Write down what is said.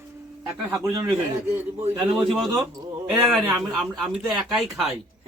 একটা ঠাকুরের জন্য রেখে দিই। কেন বলছি বলতো? এই আমি তো একাই খাই।